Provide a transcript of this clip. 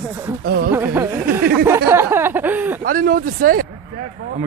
Oh, okay. I didn't know what to say. I'm